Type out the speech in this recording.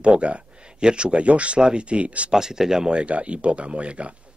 Boga, jer ću ga još slaviti, spasitelja mojega i Boga mojega.